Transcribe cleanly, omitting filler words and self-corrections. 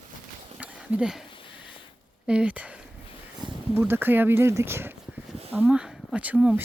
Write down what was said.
Bir de evet, burada kayabilirdik ama açılmamış.